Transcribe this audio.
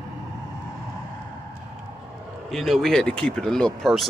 You know, we had to keep it a little personal.